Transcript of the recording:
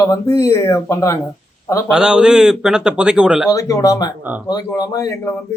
வந்து பண்றாங்க. அதாவது பிணத்தை புதைக்க விடல, புதைக்க விடாம எங்களை வந்து.